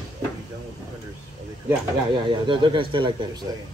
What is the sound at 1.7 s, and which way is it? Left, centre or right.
Speech, centre.